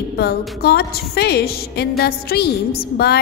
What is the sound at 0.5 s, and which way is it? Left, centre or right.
A woman's voice, left.